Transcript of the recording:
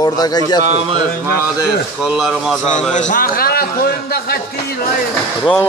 Orada gap yo'q. Молодец, qo'llari mazali. Maqara to'yimda qaytgan yil. Roma.